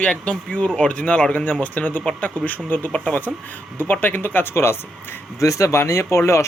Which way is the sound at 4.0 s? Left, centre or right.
Left.